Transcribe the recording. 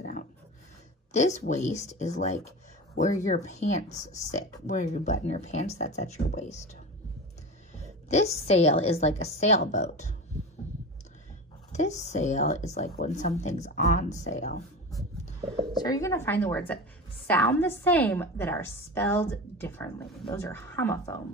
Out. This waist is like where your pants sit, where you button your pants, that's at your waist. This sail is like a sailboat. This sale is like when something's on sale. So you're going to find the words that sound the same that are spelled differently. Those are homophones.